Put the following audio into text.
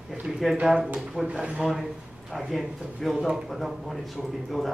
If we get that, we'll put that money again to build up enough money so we can build that.